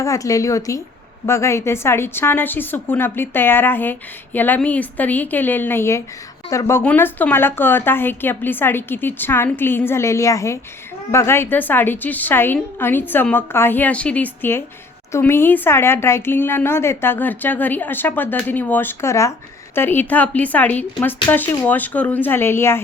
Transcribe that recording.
घातलेली होती. बघा, इथे साडी छान अशी सुकून आपली तयार आहे. याला मी इस्त्रीही केलेली नाही आहे. तर बघूनच तुम्हाला कळत आहे की आपली साडी किती छान क्लीन झालेली आहे. बघा, इथं साडीची शाईन आणि चमक आहे अशी दिसतीये. तुम्हीही साड्या ड्रायक्लिनला न देता घरच्या घरी अशा पद्धतीने वॉश करा. तर इथं आपली साडी मस्त अशी वॉश करून झालेली आहे.